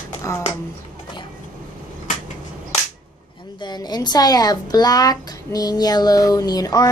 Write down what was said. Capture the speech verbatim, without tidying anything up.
Um, yeah. And then inside I have black, neon yellow, neon orange.